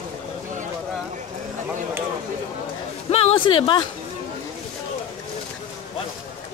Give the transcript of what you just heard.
Make I go see the bar.